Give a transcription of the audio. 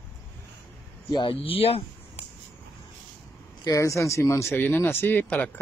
Y allá queda en San Simón. Se vienen así para acá.